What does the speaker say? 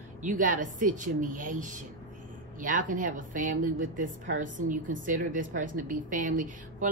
You got a situation with. Y'all can have a family with this person. You consider this person to be family. For a